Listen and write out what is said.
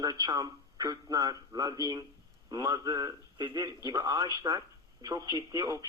Çam, köknar, ladin, mazı, sedir gibi ağaçlar çok ciddi.